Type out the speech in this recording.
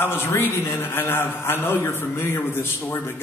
I was reading, and I know you're familiar with this story, but